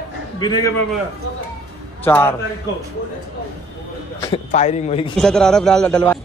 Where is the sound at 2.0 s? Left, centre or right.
Centre.